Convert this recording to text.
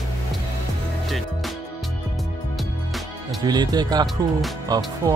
It really take a crew of 4